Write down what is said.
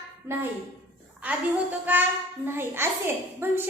नाही. आधी होतो का? नाही. असेल भविष्य.